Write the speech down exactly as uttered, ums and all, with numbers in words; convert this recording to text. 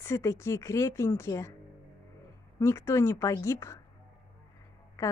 Такие крепенькие. Никто не погиб.